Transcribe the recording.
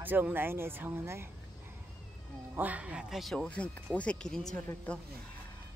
이쪽 라인의 정원을 와, 다시 오색 기린초를 또.